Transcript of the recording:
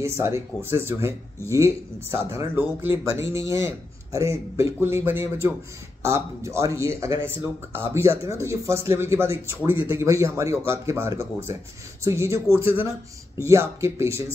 ये सारे कोर्सेज जो हैं ये साधारण लोगों के लिए बने ही नहीं हैं। अरे बिल्कुल नहीं बने हैं बच्चों। आप और ये अगर ऐसे लोग आ भी जाते हैं ना तो ये फर्स्ट लेवल के बाद एक छोड़ ही देते हैं कि भाई ये हमारी औकात के बाहर का कोर्स है। सो ये जो कोर्सेज है ना ये आपके पेशेंस।